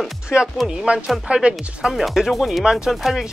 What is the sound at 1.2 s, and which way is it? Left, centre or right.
Speech, centre.